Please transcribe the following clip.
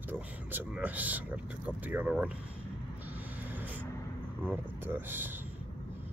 It's a mess. I gotta pick up the other one. Look at this.